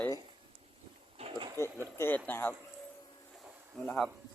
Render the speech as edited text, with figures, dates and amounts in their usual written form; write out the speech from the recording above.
รถเกตนะครับ นู่นนะครับ